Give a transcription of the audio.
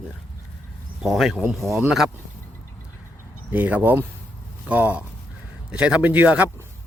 พอให้หอมๆนะครับ นี่ครับผม ก็ จะใช้ทำเป็นเหยื่อครับ